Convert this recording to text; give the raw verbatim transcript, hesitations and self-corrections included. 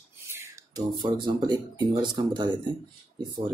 तो for example एक inverse का हम बता देते हैं कि फॉर।